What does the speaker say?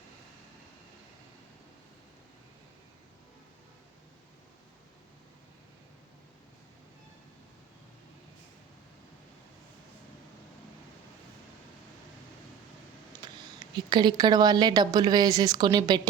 ఇక్కడిక్కడ వాళ్ళే డబ్బులు వేసేసుకొని.